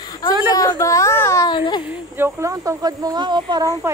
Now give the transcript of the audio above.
Ang yabang! Joke lang, ang tangkad mo nga, oh, parang